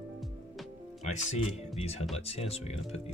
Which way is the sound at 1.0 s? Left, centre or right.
Left.